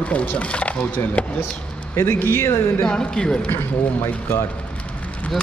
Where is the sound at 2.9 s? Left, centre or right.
Centre.